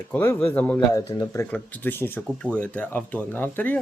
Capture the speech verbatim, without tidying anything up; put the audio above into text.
Коли ви замовляєте, наприклад, точніше купуєте авто на авторі,